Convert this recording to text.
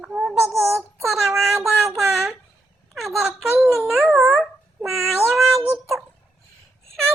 ಗೂಬೆಗೆ ಎಚ್ಚರವಾದಾಗ ಅದರ ಕಣ್ಣು ನೋವು ಮಾಯವಾಗಿತ್ತು.